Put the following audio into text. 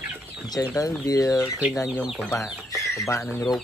អញ្ចឹងទៅវាឃើញថាខ្ញុំពិបាកនឹងរក។